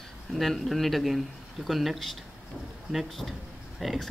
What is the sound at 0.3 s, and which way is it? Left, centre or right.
Speech, centre.